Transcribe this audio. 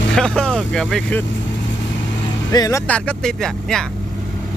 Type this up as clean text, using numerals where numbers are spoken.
เกือบไม่ขึ้น นี่รถตัดก็ติดเนี่ย